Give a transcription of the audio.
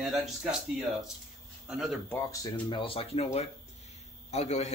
And I just got the another box in the mail. I was like, you know what? I'll go ahead.